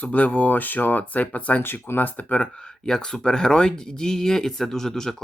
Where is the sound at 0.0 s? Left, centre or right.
Left.